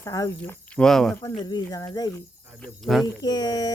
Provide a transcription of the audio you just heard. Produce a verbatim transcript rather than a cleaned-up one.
આવજો. વાહ વાહ. પંદર વીસ જણા જાવી. તો ઈ કે.